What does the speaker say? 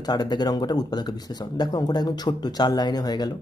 চারের দাগের অঙ্কটার উৎপাদক বিশ্লেষণ। দেখো অঙ্কটা একদম ছোট্ট, 4 লাইনে হয়ে গেল।